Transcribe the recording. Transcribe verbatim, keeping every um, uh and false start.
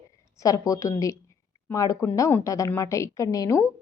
సరిపోతుంది, మాడకుండా ఉంటుంది అనమాట. ఇక్కడ నేను.